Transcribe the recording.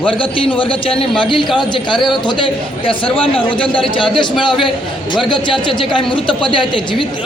वर्ग 3, वर्ग 4ने मागील काळात जे कार्यरत होते त्या सर्वांना रोजंदारीचे आदेश मिळावे. वर्ग 4चे जे काही मृत पदे आहेत ते जीवित.